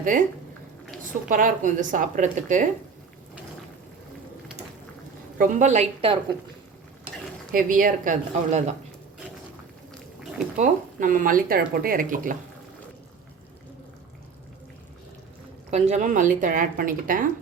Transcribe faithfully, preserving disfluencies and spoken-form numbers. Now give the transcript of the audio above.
சூப்பராக இருக்கும் இது சாப்பிட்றதுக்கு. ரொம்ப லைட்டாக இருக்கும், ஹெவியாக இருக்காது, அவ்வளோதான். இப்போது நம்ம மல்லித்தழை போட்டு இறக்கிக்கலாம். கொஞ்சமாக மல்லித்தழை ஆட் பண்ணிக்கிட்டேன்.